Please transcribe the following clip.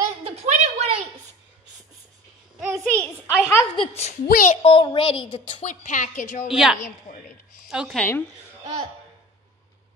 The point of what I say is I have the twit already, the twit package already imported. Okay.